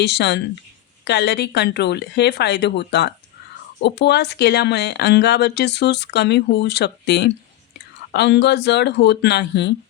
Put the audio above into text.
Calorie control हे फायदे होतात. उपवास केल्यामुळे अंगावरची सूज कमी होऊ शकते. अंग जड होत नाही.